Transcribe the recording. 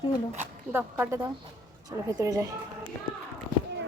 কী হলো? দাও কাটে দাও, চলো ভেতরে যাই।